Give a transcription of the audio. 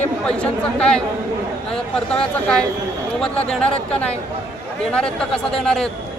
पैशांचं काय, परताव्याचं काय, मोबदला देणार आहेत का नाही, देणार आहेत तर कसा देणार आहेत?